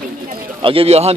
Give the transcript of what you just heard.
I'll give you 100.